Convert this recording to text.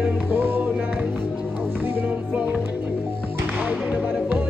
Them cold nights, I was sleeping on the floor. I was dreaming about the.